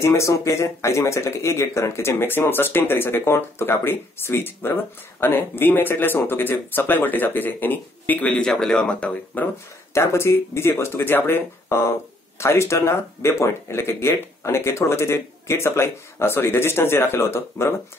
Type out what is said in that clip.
Max શું કહે છે? આઈજી મેક્સ એટલે કે એ ગેટ કરંટ કે જે મેક્સિમમ સસ્ટેન કરી શકે. કોણ? તો કે આપણી સ્વિચ, બરાબર? અને વી મેક્સ એટલે શું? તો કે જે સપ્લાય વોલ્ટેજ આપીએ છીએ એની પીક વેલ્યુ જે આપણે લેવા માંગતા હોઈએ, બરાબર? ત્યાર પછી બીજી એક વસ્તુ કે જે આપણે થાઇરિસ્ટરના બે પોઈન્ટ, એટલે કે ગેટ અને કેથોડ વચ્ચે જે gate supply, sorry, resistance જે રાખેલો હતો, બરાબર?